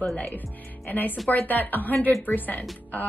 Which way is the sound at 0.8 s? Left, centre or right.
Left.